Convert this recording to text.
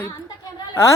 ఆ?